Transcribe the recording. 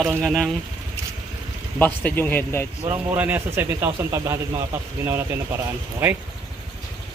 Nga ng busted yung headlights. Murang-mura niya sa 7,500 mga paps. Ginawa natin ng paraan. Okay?